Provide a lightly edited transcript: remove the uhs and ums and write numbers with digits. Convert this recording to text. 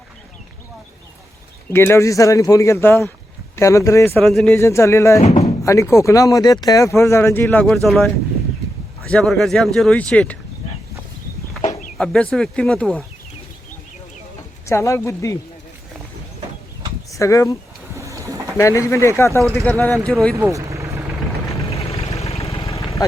गेल्या वर्षी सरांनी फोन केला होता, त्यानंतर हे सरांचं नियोजन चाललेलं आहे आणि कोकणामध्ये तयार फळझाडांची लागवड चालू आहे. अशा प्रकारचे आमचे रोहित शेठ, अभ्यासू व्यक्तिमत्व, चालाक बुद्धी, सगळं मॅनेजमेंट एका हातावरती करणारे आमचे रोहित भाऊ.